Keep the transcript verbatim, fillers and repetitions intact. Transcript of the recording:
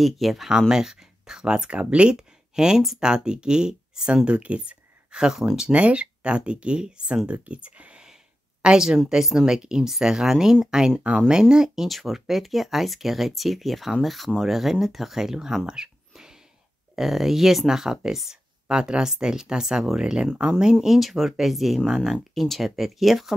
Եւ համեղ թխվածքաբլիթ հենց տատիկի սնդուկից։ Խխունջներ տատիկի սնդուկից։ Այժմ տեսնում եք իմ սեղանին այն ամենը, ինչ որ պետք է այս գեղեցիկ եւ համեղ խմորեղենը թխելու համար։ Ես նախապես պատրաստել, դասավորել եմ ամեն ինչ, որպեսզի իմանանք ինչ է պետք եւ։